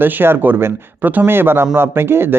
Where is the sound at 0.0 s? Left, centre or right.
Right.